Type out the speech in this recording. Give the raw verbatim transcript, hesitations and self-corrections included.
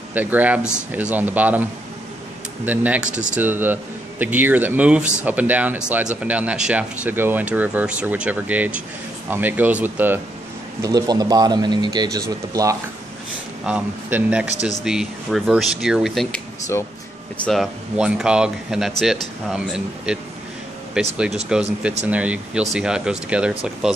That grabs is on the bottom. Then next is to the, the gear that moves up and down. It slides up and down that shaft to go into reverse or whichever gauge. Um, it goes with the, the lip on the bottom and engages with the block. Um, then next is the reverse gear, we think. So it's uh, one cog and that's it. Um, and it basically just goes and fits in there. You, you'll see how it goes together. It's like a puzzle.